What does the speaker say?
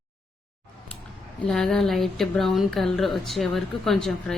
ఇలాగా light brown colour వచ్చే వరకు కొంచెం ఫ్రై.